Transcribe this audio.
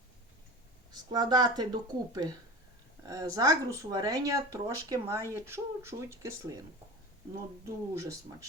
Складати докупи. Загрус варення трошки має чуть-чуть кислинку. Ну, дуже смачно.